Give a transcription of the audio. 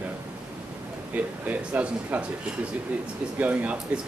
It doesn't cut it because it's going up. It's